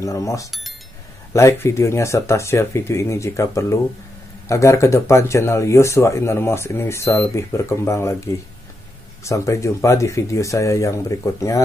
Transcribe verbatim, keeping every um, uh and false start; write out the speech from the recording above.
Innermost. Like videonya serta share video ini jika perlu, agar ke depan channel Yosua Innermost ini bisa lebih berkembang lagi. Sampai jumpa di video saya yang berikutnya.